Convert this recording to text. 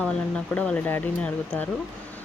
కావాలన్నా కూడా వాళ్ళ డాడీని అడుగుతారు.